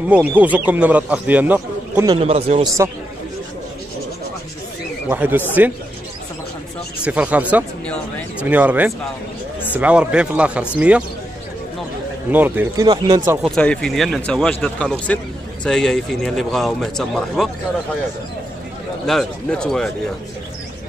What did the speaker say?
المهم ندوزوكم نمره الأخ ديالنا، قلنا النمرة 06 61 05 05 48 47 في الآخر. سميه نور الدين. كاين واحد انت الخوت هي فينيان، انت واجدة كالوبسيط حتى هي فينيان، اللي بغا ومهتم مرحبا. لا نتوالي.